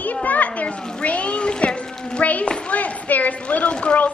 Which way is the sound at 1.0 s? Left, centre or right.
Left.